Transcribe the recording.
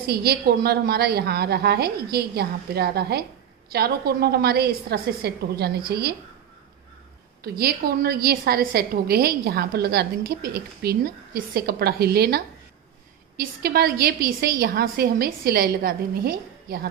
ये कॉर्नर हमारा यहाँ आ रहा है, ये यहाँ पर आ रहा है। चारों कॉर्नर हमारे इस तरह से सेट हो जाने चाहिए। तो ये कॉर्नर ये सारे सेट हो गए हैं। यहाँ पर लगा देंगे एक पिन जिससे कपड़ा हिले ना। इसके बाद ये पीस है, यहाँ से हमें सिलाई लगा देनी है यहाँ।